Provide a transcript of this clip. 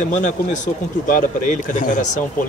Semana começou conturbada para ele, com a declaração polêmica.